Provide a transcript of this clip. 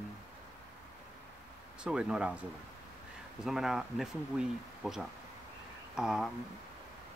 Jsou jednorázové. To znamená, nefungují pořád. A